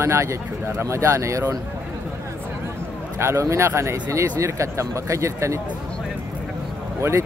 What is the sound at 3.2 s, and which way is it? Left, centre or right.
Speech, right.